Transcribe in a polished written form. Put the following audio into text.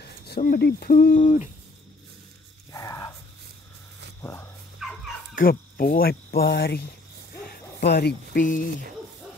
Somebody pooed. Yeah. Well, good boy, buddy. Buddy B.